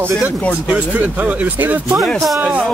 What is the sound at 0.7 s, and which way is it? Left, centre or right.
Speech, right.